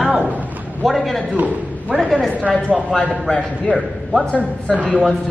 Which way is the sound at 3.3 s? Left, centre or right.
Left.